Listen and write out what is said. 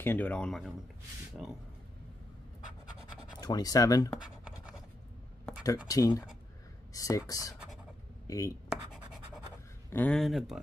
Can't do it all on my own. So 27, 13, 6, 8, and a